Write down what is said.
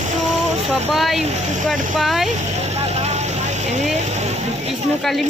তো সবাই উপকার পায়। কৃষ্ণকালী।